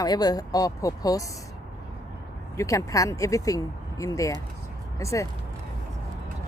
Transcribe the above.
However, all purpose, you can plant everything in there. Is it?